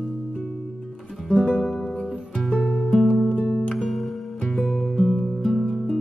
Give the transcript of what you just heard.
(no speech)